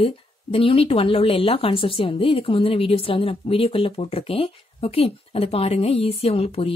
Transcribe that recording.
தென் unit 1ல உள்ள எல்லா கான்செப்ட்ஸையும் வந்து இதுக்கு முந்தின வீடியோஸ்ல வந்து நான் வீடியோக்களில் போட்டிருக்கேன். ஓகே, அதை பாருங்க, ஈஸியாக உங்களுக்கு புரியும்.